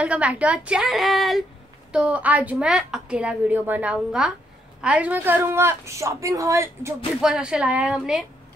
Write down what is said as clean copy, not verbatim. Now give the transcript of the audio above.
Welcome back to our channel. तो आज मैं अकेला वीडियो बनाऊंगा। आज मैं करूंगा शॉपिंग हॉल जो बिग बाजार से लाया है हमने।